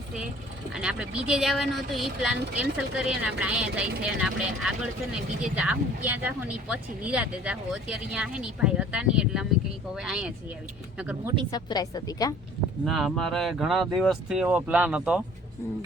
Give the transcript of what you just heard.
છે અને આપણે બીજે જવાનું હતું, એ પ્લાન કેન્સલ કરી અને આપણે અહીંયા જાય છે. અને આપણે આગળ છે ને બીજે જાહું, ક્યાં જાહું ને ઈ પછી નિરાતે જાહું. અત્યારે અહીંયા હે ને ઈ ભાઈ હતા નહીં, એટલે અમે કંઈક હવે અહીંયા જઈ આવી, નકર મોટી સરપ્રાઈઝ હતી કા? ના, અમારે ઘણા દિવસથી એવો પ્લાન હતો.